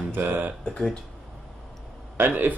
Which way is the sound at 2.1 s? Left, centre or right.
Right.